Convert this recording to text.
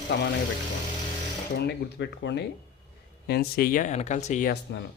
సమానంగా పెట్టుకోండి. చూడండి, గుర్తుపెట్టుకోండి, నేను చెయ్య వెనకాల చెయ్యేస్తున్నాను.